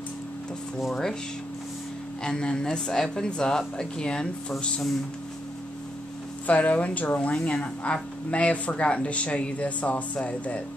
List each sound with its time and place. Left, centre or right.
2.2 s speech: centre
6.4 s speech: left